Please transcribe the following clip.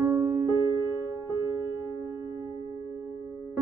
(no speech)